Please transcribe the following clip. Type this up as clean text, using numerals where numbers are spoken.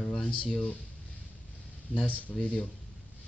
Everyone, see you next video.